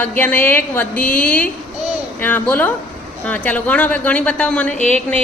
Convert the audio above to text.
11 ને 1 વધી. હા, બોલો. હા, ચાલો ગણો હવે, ગણી બતાવો મને. 1 ને.